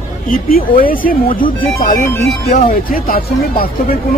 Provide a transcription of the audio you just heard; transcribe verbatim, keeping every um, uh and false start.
EPOS এ মজুদ যে চালের লিস্ট দেওয়া হয়েছে তার সঙ্গে বাস্তবের কোনো।